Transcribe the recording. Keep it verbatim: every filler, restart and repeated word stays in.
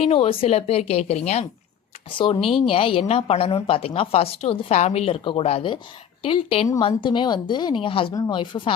ஒரு சில பேர் கேட்குறீங்க. ஸோ நீங்கள் என்ன பண்ணணும்னு பார்த்தீங்கன்னா, ஃபஸ்ட்டு வந்து ஃபேமிலியில் இருக்கக்கூடாது. டில் டென் மந்த்துமே வந்து நீங்கள் husband and wife.